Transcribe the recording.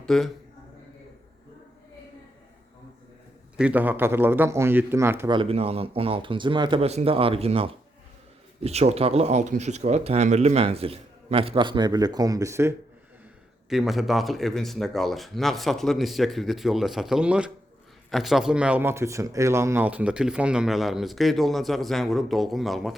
Bir daha xatırladıram, 17 mərtəbəli binanın 16-cı mərtəbəsində orijinal 2 otaqlı 63 kvadrat təmirli mənzil. Mətbəx mebeli kombisi qiymətə daxil evin içində qalır. Nağd satılır, nisyə kredit yolla satılmır. Ətraflı məlumat üçün elanın altında telefon nömrələrimiz qeyd olunacaq. Zəng vurub dolğun məlumat.